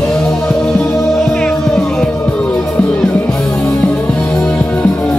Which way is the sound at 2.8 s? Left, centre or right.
Centre.